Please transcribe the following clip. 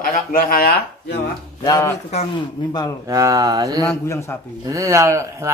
Anak buah saya. Ya, Pak. Ya. Ini tukang nimpal. Ya, ini guyang sapi. Ini yang.